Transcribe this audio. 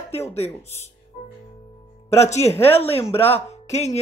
Teu Deus, para te relembrar quem